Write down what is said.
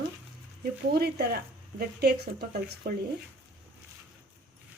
ನೀವು ಪೂರಿ ಥರ ಗಟ್ಟಿಯಾಗಿ ಸ್ವಲ್ಪ ಕಲಿಸ್ಕೊಳ್ಳಿ.